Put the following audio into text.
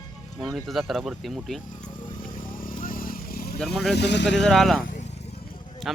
म्हणून इथं जत्रा भरते मोठी. जर मंडळी तुम्ही कधी जर आला.